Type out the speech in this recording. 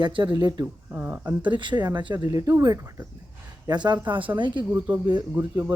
याच्या रिलेटिव्ह, अंतरिक्ष यानाच्या रिलेटिव्ह वेट वाटत नाही. याचा अर्थ असा नाही की गुरुत्वीय बल.